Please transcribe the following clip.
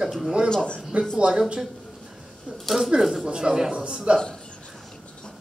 Че говоря, но предполагам, че разбираш за какво става въпрос. Да.